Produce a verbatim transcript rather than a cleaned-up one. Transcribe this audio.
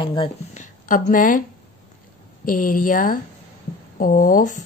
अब मैं area of.